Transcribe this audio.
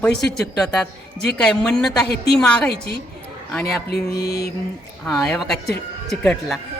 पैसे चिकटवतात, जी काय मन्नत आहे ती मागायची आणि आपली. हां, हे बघा, चिकटला.